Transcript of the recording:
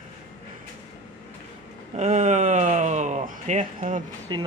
Oh, yeah, I don't see.